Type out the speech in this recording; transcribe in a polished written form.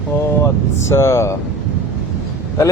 ও আচ্ছা। তাহলে।